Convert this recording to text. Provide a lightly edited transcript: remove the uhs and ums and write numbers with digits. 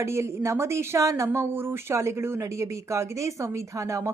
ಅಡಿಯಲ್ಲಿ ನಮ್ಮ ದೇಶ ನಮ್ಮ ಊರು ಶಾಲೆಗಳು ನಡೆಯಬೇಕಾಗಿದೆ. ಸಂವಿಧಾನ.